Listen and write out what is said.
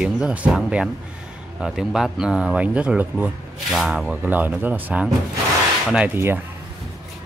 Tiếng rất là sáng bén, tiếng bass đánh rất là lực luôn và cái lời nó rất là sáng. Con này thì.